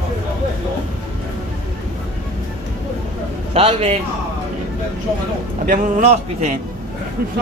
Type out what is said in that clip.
Salve! Abbiamo un ospite.